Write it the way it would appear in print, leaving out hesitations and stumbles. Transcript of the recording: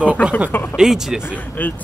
H ですよ。 H。